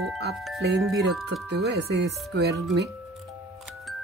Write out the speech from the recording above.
आप प्लेन भी रख सकते हो ऐसे स्क्वायर में।